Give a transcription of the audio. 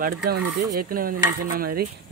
அடுத்து வந்துட்டு ஏற்கனவே வந்து நான் சொன்ன மாதிரி.